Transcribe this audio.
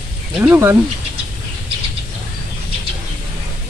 Ano naman?